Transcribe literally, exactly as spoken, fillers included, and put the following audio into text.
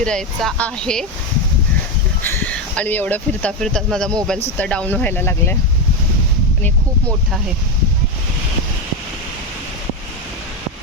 फिरायचा आहे आणि एवढं फिरता फिरताच माझा मोबाईलसुद्धा डाऊन व्हायला लागलाय आणि खूप मोठा आहे.